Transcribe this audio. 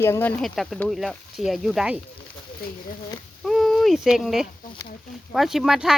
สียเงินให้ตากระดุยแล้ว เสียอยู่ได้ อุ้ย เซ็งเด้ ว่าสิมาถ่าย